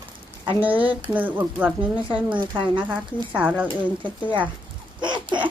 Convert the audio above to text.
อันนี้มืออวบๆนี้ไม่ใช่มือใครนะคะพี่สาวเราเองเจ๊เตี้ย